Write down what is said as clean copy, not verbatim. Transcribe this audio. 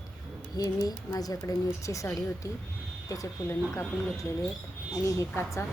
हे मी माझ्याकडे नेटची साडी होती, त्याचे फुलं मी कापून घेतलेले आहेत आणि हे काचा.